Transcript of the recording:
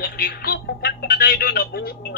Di ko papatay do na buo.